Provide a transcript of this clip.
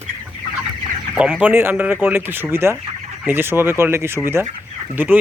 কোম্পানির আন্ডারে করলে কি সুবিধা, নিজস্বভাবে করলে কি সুবিধা, দুটোই।